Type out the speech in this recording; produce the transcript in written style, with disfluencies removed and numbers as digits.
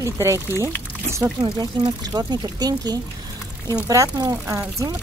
Дрехи, защото на тях има страхотни картинки. И обратно, зимата.